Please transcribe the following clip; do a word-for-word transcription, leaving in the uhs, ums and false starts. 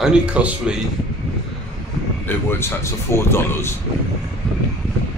Only cost me, it works out to four dollars.